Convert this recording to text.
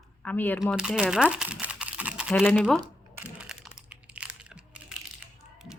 আমি এর মধ্যে এবার ঢেলে নেব।